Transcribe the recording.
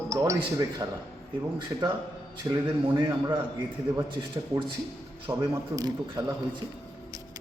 দল হিসেবে খেলা, এবং সেটা ছেলেদের মনে আমরা গেঁথে দেওয়ার চেষ্টা করছি। সবেমাত্র দুটো খেলা হয়েছে।